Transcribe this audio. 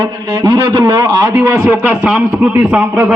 ఈ రోజుల్లో ఆదివాసి యొక్క సాంస్కృతి సాంప్రదాయ.